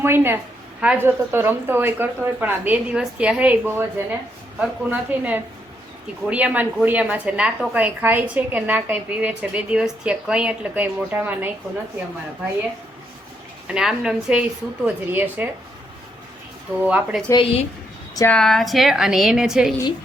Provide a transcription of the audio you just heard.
હોય ને હાજો તો રમતો હોય, કરતો હોય, પણ આ 2 દિવસથી આ હે ઈ બહુ જ એને હરખું નથી ને એ ઘોડિયામાં ને ઘોડિયામાં છે. ના તો કંઈ ખાય છે કે ના કંઈ પીવે છે. 2 દિવસથી આ કંઈ એટલે કંઈ મોઢામાં નાખ્યું નથી અમારા ભાઈએ. અને આમનામ છે એ સૂતો જ રહે છે. તો આપણે છે એ ચા છે અને એને છે એ.